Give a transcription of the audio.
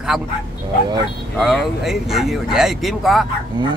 Không. Trời ơi. Ý gì dễ kiếm có. Ừ.